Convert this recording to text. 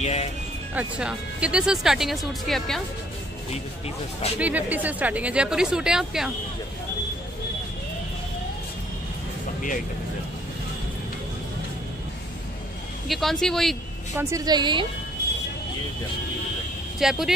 अच्छा, कितने से स्टार्टिंग है सूट्स की आपके यहाँ? 350 से स्टार्टिंग। 350 से स्टार्टिंग है। जयपुरी सूट है आपके यहाँ? सभी आइटम है। ये कौन सी, वही कौन सी रजाई है ये? ये जयपुरी। जयपुरी।